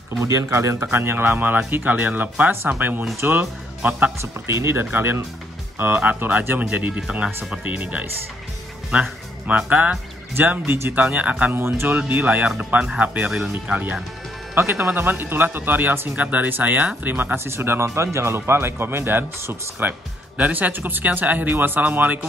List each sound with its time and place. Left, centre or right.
0.2 s speech: right
0.9 s speech: right
4.2 s speech: right
6.6 s speech: right
9.5 s speech: right
10.3 s speech: right
11.5 s speech: right
12.1 s speech: right
14.5 s speech: right